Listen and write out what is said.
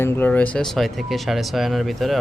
ডিজাইনগুলো রয়েছে 6 থেকে 6.5 আনার ভিতরে।